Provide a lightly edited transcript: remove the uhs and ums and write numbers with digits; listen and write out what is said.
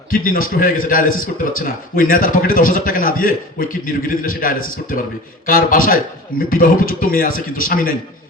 Kidney নষ্ট হয়ে গেছে, ডায়ালিসিস করতে পারছে না, ওই নেতার পকেটে 10,000 টাকা না দিয়ে ওই কিডনি রোগীরে দিলে সে ডায়ালিসিস করতে পারবে। কার বাসায় বিবাহ উপযুক্ত মেয়ে আছে কিন্তু স্বামী নাই,